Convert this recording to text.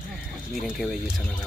Miren qué belleza nada.